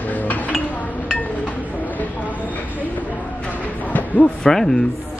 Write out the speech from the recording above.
Ooh, Friends.